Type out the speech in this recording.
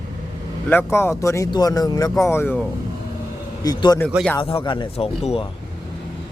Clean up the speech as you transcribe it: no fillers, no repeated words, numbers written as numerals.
แล้วก็ตัวนี้ตัวหนึ่งแล้วก็ อีกตัวหนึ่งก็ยาวเท่ากันเลยสองตัว